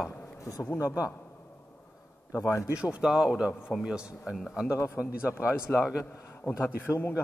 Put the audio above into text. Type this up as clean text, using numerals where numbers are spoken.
Das ist doch wunderbar. Da war ein Bischof da oder von mir aus ein anderer von dieser Preislage und hat die Firmung gehalten.